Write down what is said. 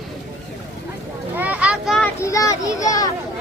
Aga, dhiiga, dhiiga.